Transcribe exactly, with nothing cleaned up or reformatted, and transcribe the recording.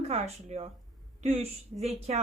Karşılıyor. Düş, zeka.